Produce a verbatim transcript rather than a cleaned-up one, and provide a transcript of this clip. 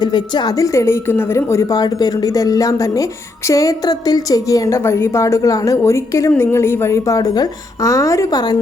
വെച്ച് അതിൽ തെളിയിക്കുന്നവരും ഒരുപാട് പേരുണ്ട്. ഇതെല്ലാം തന്നെ ക്ഷേത്രത്തിൽ ചെയ്യേണ്ട വഴിപാടുകളാണ്. ഒരിക്കലും നിങ്ങൾ ഈ വഴിപാടുകൾ ആര് പറഞ്ഞ.